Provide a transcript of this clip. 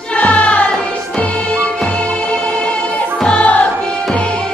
Jali shtii.